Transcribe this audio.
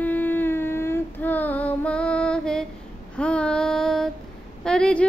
थामा है हाथ। अरे जो।